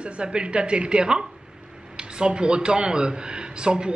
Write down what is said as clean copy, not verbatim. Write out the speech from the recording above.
Ça s'appelle tâter le terrain, sans pour autant